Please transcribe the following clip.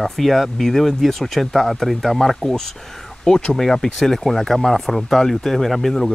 Video en 1080 a 30 marcos, 8 megapíxeles con la cámara frontal, y ustedes verán viendo lo que